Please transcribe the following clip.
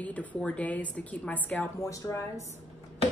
3 to 4 days to keep my scalp moisturized.